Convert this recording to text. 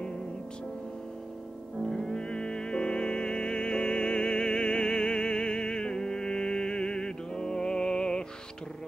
Eder.